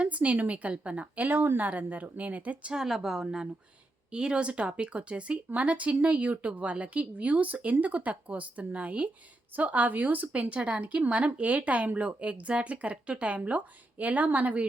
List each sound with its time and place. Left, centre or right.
0.0 s a woman's voice: right
1.3 s a woman's voice: right
2.7 s a woman's voice: centre
4.1 s a woman's voice: right